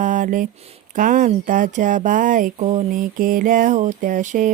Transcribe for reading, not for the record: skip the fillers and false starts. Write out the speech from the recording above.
आले. कांताच्या बायकोने केल्या होत्या.